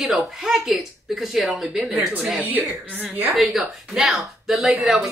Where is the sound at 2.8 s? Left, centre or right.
Centre.